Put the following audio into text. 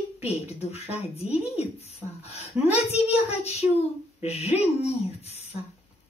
Теперь душа девица, на тебе хочу жениться.